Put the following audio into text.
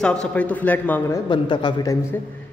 साफ सफाई तो फ्लैट मांग रहा है, बनता काफ़ी टाइम से।